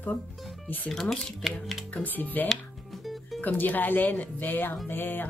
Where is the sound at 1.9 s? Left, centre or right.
Left.